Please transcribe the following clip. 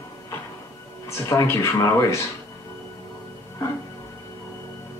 It's a thank you from Eloise. Huh?